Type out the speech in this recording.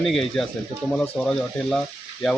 घ्यायची असेल तर तुम्हाला स्वराज हॉटेलला यावं.